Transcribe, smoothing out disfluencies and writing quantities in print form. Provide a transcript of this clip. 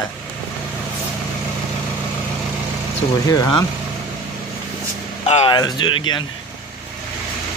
It's over here, huh? Alright, let's do it again.